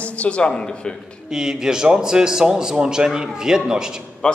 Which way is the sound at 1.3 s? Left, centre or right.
Centre.